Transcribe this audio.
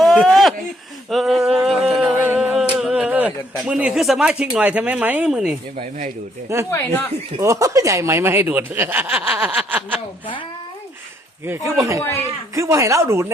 เออ มื้อนี้คือสมาชิกหน่อยใช่ไหม มื้อนี้ ยายไหมไม่ให้ดูดด้วย รวยเนาะ โอ้ ยายไหมไม่ให้ดูด เว้าไป คือบ่ให้ คือบ่ให้เราดูด